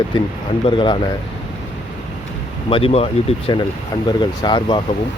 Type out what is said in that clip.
அன்பர்களான மதிமா YouTube channel அன்பர்கள் சார்பாகவும்.